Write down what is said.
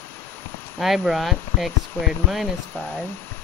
I brought x squared minus 5.